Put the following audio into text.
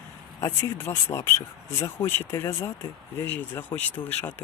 А цих два слабших. Захочете в'язати, в'яжіть, захочете лишати.